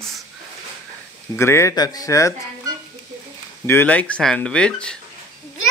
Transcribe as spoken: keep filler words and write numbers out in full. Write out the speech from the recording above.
Great, Akshat. Do you like sandwich?